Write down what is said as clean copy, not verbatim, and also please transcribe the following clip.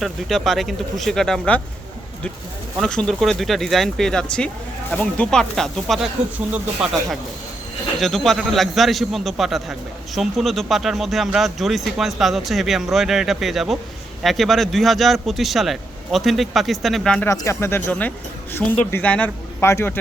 দুইটা পারে কিন্তু খুশি কাটা আমরা অনেক সুন্দর করে দুইটা ডিজাইন পেয়ে যাচ্ছি। এবং দুপাট্টা খুব সুন্দর দুপাট্টা থাকবে। এই যে দুপাট্টাটা লাক্সারি শিফন দুপাট্টা থাকবে। সম্পূর্ণ দুপাট্টার মধ্যে আমরা জরি সিকোয়েন্স প্লাস হচ্ছে হেভি এমব্রয়ডারিটা পেয়ে যাব। একেবারে 2025 সালের অথেন্টিক পাকিস্তানি ব্র্যান্ডের আজকে আপনাদের জন্য সুন্দর ডিজাইনার পার্টি।